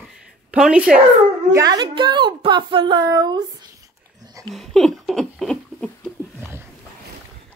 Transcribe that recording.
Pony says, gotta go, buffaloes.